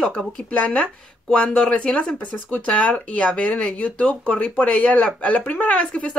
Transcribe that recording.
O Kabuki Plana. Cuando recién las empecé a escuchar y a ver en el YouTube, corrí por ella la primera vez que fui a